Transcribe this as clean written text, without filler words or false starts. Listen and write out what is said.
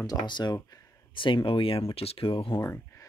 One's also same OEM, which is Kuo Horng.